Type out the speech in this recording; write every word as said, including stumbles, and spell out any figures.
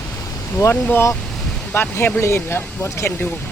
One walk but have rain แล้ว What can do?